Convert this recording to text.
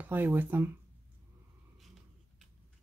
play with them.